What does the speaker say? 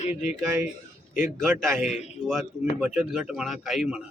जे काही एक गट आहे किंवा तुम्ही बचत गट म्हणा, काही म्हणा.